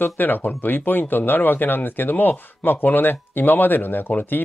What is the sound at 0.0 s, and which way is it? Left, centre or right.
Speech, left.